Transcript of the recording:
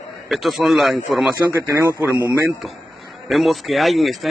Estas son la información que tenemos por el momento. Vemos que alguien está